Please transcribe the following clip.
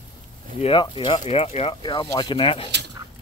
Yeah, I'm liking that.